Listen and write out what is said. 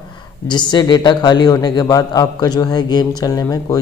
जिससे डेटा खाली होने के बाद आपका जो है गेम चलने में कोई।